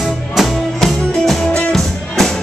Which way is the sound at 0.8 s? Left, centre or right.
Centre.